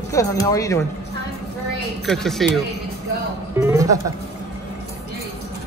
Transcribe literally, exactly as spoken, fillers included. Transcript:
Good, honey. How are you doing? I'm great. Good to see you. Ready to go. Seriously.